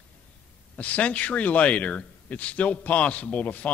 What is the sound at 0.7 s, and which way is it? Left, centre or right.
Speech, left.